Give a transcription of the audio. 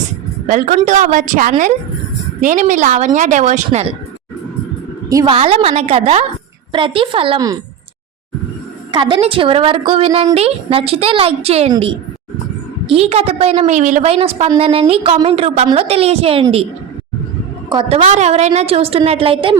Welcome to our channel. నేను మీ Lavanya devotional. ఇవాళ మన కథ ప్రతిఫలం. కథని చివరి వరకు వినండి, నచ్చితే లైక్ చేయండి. ఈ కథ పైన మీ విలువైన స్పందనని కామెంట్ రూపంలో తెలియచేయండి. కొత్త వారు ఎవరైనా చూస్తున్నట్లయితే.